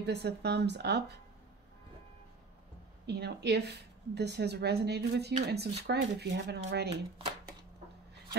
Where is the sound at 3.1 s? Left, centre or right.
Right.